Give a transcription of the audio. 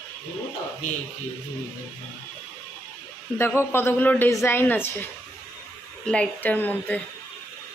দেখো কতগুলো ডিজাইন আছে লাইটটার মধ্যে।